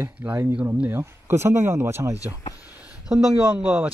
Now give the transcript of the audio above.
라인 이건 없네요. 그 선덕여왕도 마찬가지죠. 선덕여왕과.